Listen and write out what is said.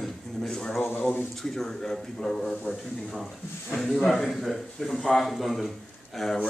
In the middle, where all these Twitter people were tweeting from. And they move out into the different parts of London where.